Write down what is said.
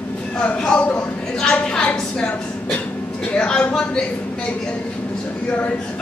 Oh, hold on a minute. I can smell. Dear, I wonder if it may be a little bit of urine.